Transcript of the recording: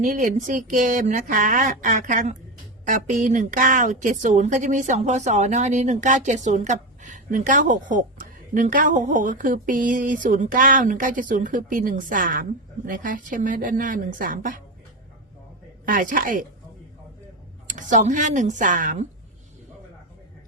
นี่เหรียญซีเกมนะคะครั้ง ปี1970เขาจะมี2พศเนาะอันนี้1970กับ1966 1966ก็คือปี09 1970คือปี13นะคะ ใช่ไหมด้านหน้า13ป่ะ ใช่2513